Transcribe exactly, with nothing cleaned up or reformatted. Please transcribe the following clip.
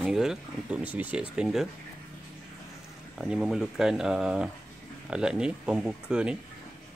Mirror untuk Mitsubishi Xpander. Hanya memerlukan uh, alat ni, pembuka ni.